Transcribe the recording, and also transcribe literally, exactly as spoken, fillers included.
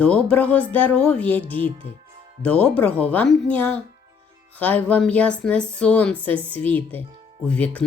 Доброго здоров'я, діти! Доброго вам дня! Хай вам ясне сонце світе у вікно.